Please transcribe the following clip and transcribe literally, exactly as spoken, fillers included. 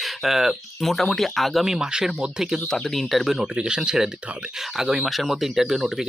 আহ, মোটামুটি আগামী মাসের মধ্যে কিন্তু তাদের ইন্টারভিউ নোটিফিকেশান ছেড়ে দিতে হবে। আগামী মাসের মধ্যে ইন্টারভিউ নোটিফিকেশান।